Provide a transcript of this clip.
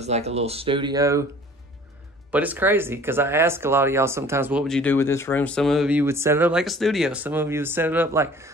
It's like a little studio. But it's crazy because I ask a lot of y'all sometimes, what would you do with this room? Some of you would set it up like a studio. Some of you would set it up like